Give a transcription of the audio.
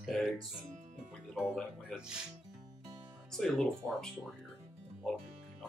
Eggs, and we did all that. We had, I'd say, a little farm store here, and a lot of people came out.